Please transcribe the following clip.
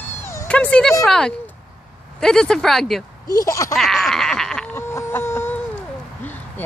Come see the frog. What does the frog do? Yeah.